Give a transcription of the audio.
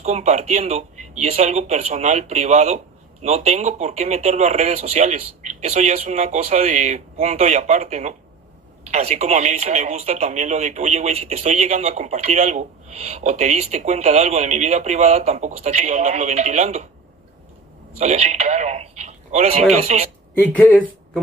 Compartiendo y es algo personal, privado, no tengo por qué meterlo a redes sociales. Eso ya es una cosa de punto y aparte, ¿no? Así como a mí se me gusta también lo de que, oye, güey, si te estoy llegando a compartir algo o te diste cuenta de algo de mi vida privada, tampoco está chido andarlo ventilando. ¿Sale? Sí, claro. Ahora sí que eso. ¿Y qué es?